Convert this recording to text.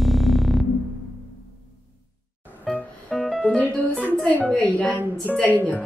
오늘도 상처 입으며 일한 직장인 여러분.